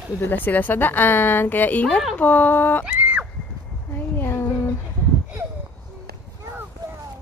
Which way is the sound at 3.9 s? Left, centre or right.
Left.